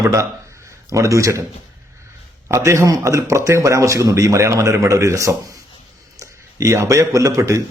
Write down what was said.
നമ്മുടെ ജോയിച്ചേട്ടൻ, അദ്ദേഹം അതിൽ പ്രത്യേകം പരാമർശിക്കുന്നുണ്ട് ഈ മലയാള മനോരമയുടെ ഒരു രസം. ഈ അഭയ കൊല്ലപ്പെട്ട്